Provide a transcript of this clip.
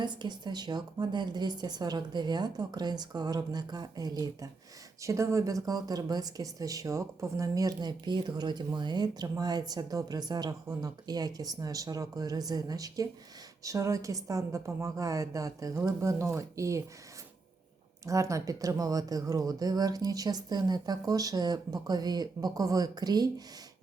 Без кісточок, модель 249 українського виробника Еліта. Чудовий бюстгальтер без кісточок, повномірний під грудьми, тримається добре за рахунок якісної широкої резиночки. Широкий стан допомагає дати глибину і гарно підтримувати груди верхньої частини. Також боковий крій.